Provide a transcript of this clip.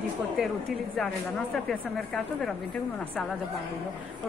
Di poter utilizzare la nostra piazza mercato veramente come una sala da ballo.